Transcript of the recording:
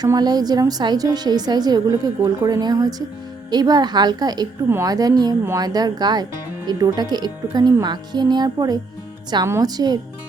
রসমালাই যেরকম সাইজ হয় সেই সাইজের এগুলোকে গোল করে নেওয়া হয়েছে। এইবার হালকা একটু ময়দা নিয়ে ময়দার গায়ে এই ডোটাকে একটুখানি মাখিয়ে নেওয়ার পরে চামচের